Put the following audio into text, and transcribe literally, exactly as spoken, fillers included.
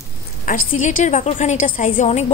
আর সিলেটের বাকরখানিটা সাইজে অনেক।